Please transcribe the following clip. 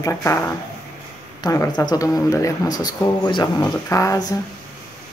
Pra cá. Então agora tá todo mundo ali arrumando suas coisas, arrumando a casa.